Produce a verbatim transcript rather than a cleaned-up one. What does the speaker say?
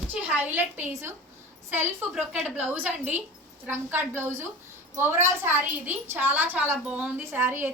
మంచి highlight piece, self brocade blouse అండి, రంకాట్ blouse. Overall sari ఇది చాలా చాలా బాగుంది శారీ.